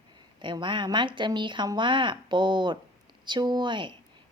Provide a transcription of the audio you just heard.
แต่ว่ามักจะมีคำว่า โปรด ช่วย